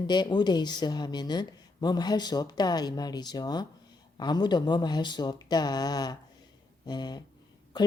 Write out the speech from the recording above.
근데 우데이스 하면은 뭐뭐 할 수 없다 이 말이죠. 아무도 뭐뭐 할 수 없다. 예.